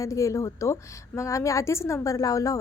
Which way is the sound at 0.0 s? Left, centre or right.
Left.